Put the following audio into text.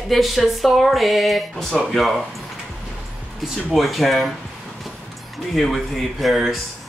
This shit started. What's up, y'all? It's your boy Cam. We here with Hey Paris.